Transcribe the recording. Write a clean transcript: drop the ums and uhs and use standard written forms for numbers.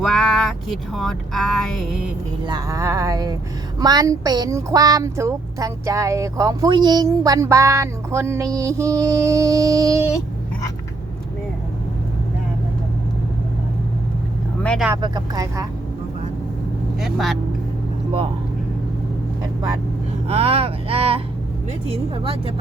ว่าคิดฮอดอายหลาย มันเป็นความทุกข์ทางใจของผู้หญิงบ้านๆคนนี้ แม่ ดาไปกับ แม่ดาไปกับใครคะ บัตร แอดบัตร บอก แอดบัตรอ๋อ แม่ถินแบบว่าจะ